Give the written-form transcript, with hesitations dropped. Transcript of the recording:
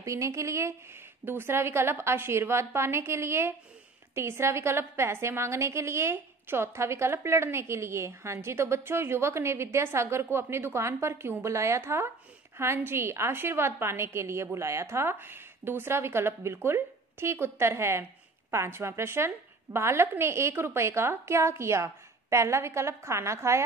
पीने के लिए, दूसरा विकल्प आशीर्वाद पाने के लिए, तीसरा विकल्प पैसे मांगने के लिए, चौथा विकल्प लड़ने के लिए। हाँ जी, तो बच्चों युवक ने विद्यासागर को अपनी दुकान पर क्यों बुलाया था? हाँ जी, आशीर्वाद पाने के लिए बुलाया था। दूसरा विकल्प बिल्कुल ठीक उत्तर है। पांचवा प्रश्न, बालक ने 1 रुपए का क्या किया? पहला विकल्प खाना खाया।